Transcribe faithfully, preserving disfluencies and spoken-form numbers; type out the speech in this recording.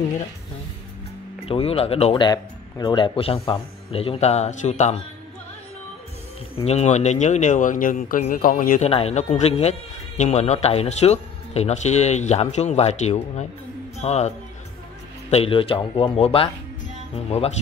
Đó. Chủ yếu là cái độ đẹp, cái độ đẹp của sản phẩm để chúng ta sưu tầm. Nhưng mà nên nhớ nêu nhưng cái, cái con như thế này nó cũng ring hết, nhưng mà nó trầy nó xước thì nó sẽ giảm xuống vài triệu đấy. Đó là tùy lựa chọn của mỗi bác, mỗi bác.